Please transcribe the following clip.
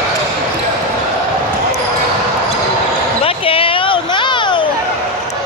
Bucket, oh no!